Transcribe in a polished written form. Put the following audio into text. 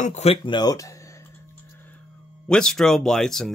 One quick note, with strobe lights and